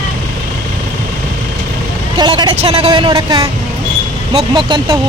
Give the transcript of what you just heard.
ಕೆಳಗಡೆ ಚೆನ್ನಾಗವೆ ನೋಡಕ್ಕ, ಮೊಗ್ ಮೊಗ್ಗಂತ.